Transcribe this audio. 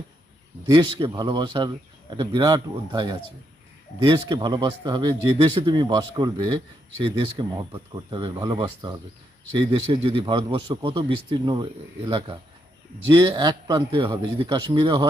দেশকে ভালোবাসার একটা বিরাট অধ্যায় আছে। দেশকে ভালোবাসতে হবে, যে দেশে তুমি বাস করবে সেই দেশকে মহব্বত করতে হবে, ভালোবাসতে হবে। সেই দেশে যদি ভারতবর্ষ কত বিস্তীর্ণ এলাকা, যে এক প্রান্তে হবে, যদি কাশ্মীরে হয়।